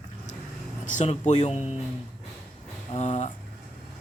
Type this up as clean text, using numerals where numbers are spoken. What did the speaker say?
At sunod po yung